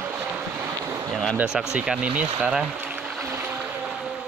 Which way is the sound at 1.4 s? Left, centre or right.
Centre.